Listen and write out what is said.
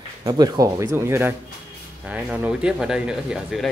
Nó vượt khổ ví dụ như ở đây. Đấy, nó nối tiếp vào đây nữa thì ở giữa đây.